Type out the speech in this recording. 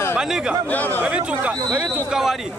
Baniga, bwe bituuka wali.